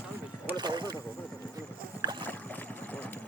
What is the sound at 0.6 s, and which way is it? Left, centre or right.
Boat, right.